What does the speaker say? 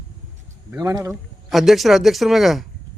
ಭೀಮಣ್ಣರು. ಅಧ್ಯಕ್ಷರ ಮ್ಯಾಗ.